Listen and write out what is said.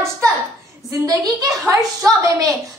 आज तक जिंदगी के हर शोबे में।